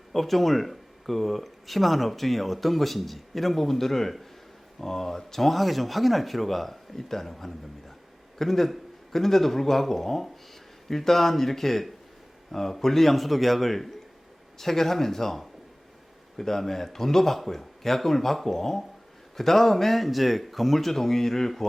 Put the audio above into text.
업종을 희망하는 업종이 어떤 것인지 이런 부분들을 정확하게 좀 확인할 필요가 있다는 하는 겁니다. 그런데도 불구하고 일단 이렇게 권리양수도 계약을 체결하면서 그 다음에 돈도 받고요. 계약금을 받고 그 다음에 이제 건물주 동의를